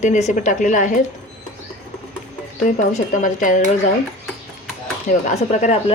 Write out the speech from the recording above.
3 recipe टाकलेल्या आहेत, तुम्ही पाहू शकता माझ्या चॅनलवर जाऊन. हे बघा, अशा प्रकारे आपला.